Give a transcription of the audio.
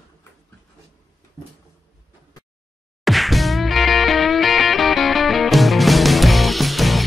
(no speech)